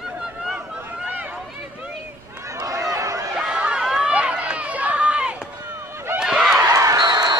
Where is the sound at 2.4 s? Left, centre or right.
Right.